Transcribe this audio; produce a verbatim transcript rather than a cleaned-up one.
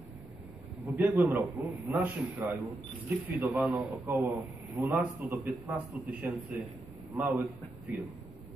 W ubiegłym roku w naszym kraju zlikwidowano około dwunastu do piętnastu tysięcy małych firm.